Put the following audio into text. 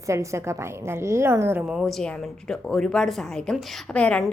സെൽസൊക്കെ നല്ലോണം റിമൂവ് ചെയ്യാൻ വേണ്ടിയിട്ട് ഒരുപാട് സഹായിക്കും. അപ്പോൾ ഞാൻ രണ്ട്